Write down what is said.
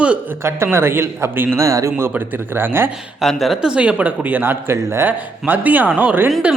கட்டண ரயில் அப்படின்னு தான் அறிமுகப்படுத்தியிருக்கிறாங்க. அந்த ரத்து செய்யப்படக்கூடிய நாட்களில் மத்தியானம் 2.